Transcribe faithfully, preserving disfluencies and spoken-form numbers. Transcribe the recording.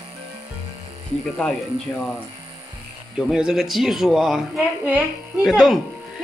踢一个大圆圈啊！有没有这个技术啊？别别，别动。